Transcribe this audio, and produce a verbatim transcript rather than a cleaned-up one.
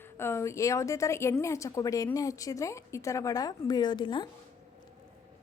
ಯಾವುದೇ ಥರ ಎಣ್ಣೆ ಹಚ್ಚಕ್ಕೆ ಹೋಗಬೇಡಿ. ಎಣ್ಣೆ ಹಚ್ಚಿದರೆ ಈ ಥರ ವಡ ಬೀಳೋದಿಲ್ಲ.